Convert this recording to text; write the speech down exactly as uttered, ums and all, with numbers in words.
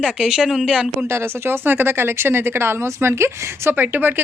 Occasion ఉంది అనుకుంటారు. So చూస్తున్నారు కదా కలెక్షన్ అయితే ఇక్కడ ఆల్మోస్ట్ మనకి. సో పెట్టుబడికి.